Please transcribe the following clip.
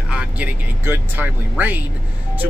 On getting a good timely rain to